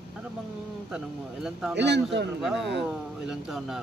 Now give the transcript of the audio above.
Ano bang tanong mo? Ilang taon na ako sa Ilang taon ka trabaho o ilang taon na?